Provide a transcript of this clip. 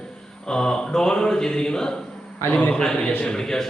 ഡോറുകൾ ചെയ്തിരിക്കുന്നത് aluminium aluminium fabrication.